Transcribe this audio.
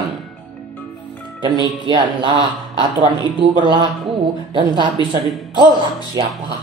Demikianlah aturan itu berlaku dan tak bisa ditolak siapa.